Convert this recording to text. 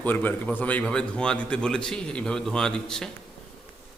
করবে আর কি। প্রথমে এইভাবে ধোঁয়া দিতে বলেছি, এইভাবে ধোঁয়া দিচ্ছে।